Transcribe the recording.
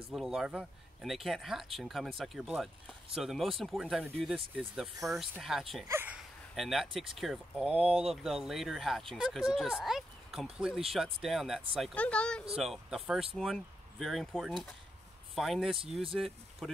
Little larvae, and they can't hatch and come and suck your blood. So the most important time to do this is the first hatching. And that takes care of all of the later hatchings because it just completely shuts down that cycle. So the first one, very important. Find this, use it, put it.